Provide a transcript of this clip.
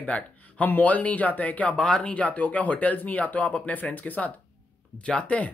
That. हम mall नहीं जाते हैं क्या? बाहर नहीं जाते हो क्या? होटल्स नहीं जाते हो आप अपने फ्रेंड्स के साथ? जाते हैं।